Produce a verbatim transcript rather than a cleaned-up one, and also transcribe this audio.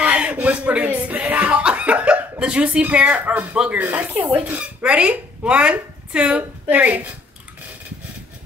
Whisper to him, spit it out. The juicy pear or boogers? I can't wait to. Ready? One, two, three.